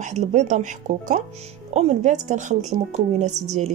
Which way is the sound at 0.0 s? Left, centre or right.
Right.